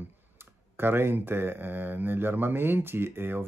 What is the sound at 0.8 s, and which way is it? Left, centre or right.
Speech, right.